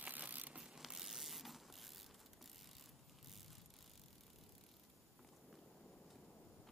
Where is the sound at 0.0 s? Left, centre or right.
Right.